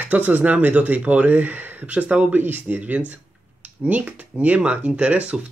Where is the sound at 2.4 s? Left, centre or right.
Right.